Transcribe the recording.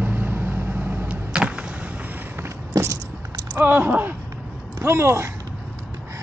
Come on.